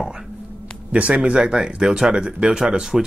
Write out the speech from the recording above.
The same exact things. They'll try to switch.